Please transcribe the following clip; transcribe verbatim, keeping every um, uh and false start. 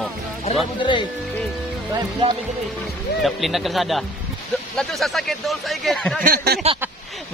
Ano mo dire? Drive grabe dire. Daplin na kalsada. Lato sa sakit dool sa igit.